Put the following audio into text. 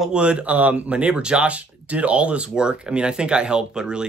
Palletwood. My neighbor Josh did all this work. I mean, I think I helped, but really